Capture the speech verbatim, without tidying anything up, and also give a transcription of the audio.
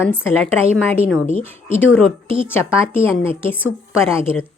ಒಂದು ಸಲ ಟ್ರೈ ಮಾಡಿ ನೋಡಿ. ಇದು ರೊಟ್ಟಿ, ಚಪಾತಿ, ಅನ್ನಕ್ಕೆ ಸೂಪರಾಗಿರುತ್ತೆ.